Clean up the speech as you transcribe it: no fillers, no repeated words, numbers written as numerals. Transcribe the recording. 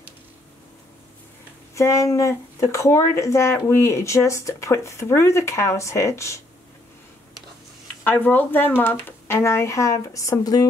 Then the cord that we just put through the cow's hitch, I rolled them up, and I have some blue